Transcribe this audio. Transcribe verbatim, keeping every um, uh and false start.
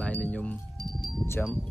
លែងដែលខ្ញុំចាំ។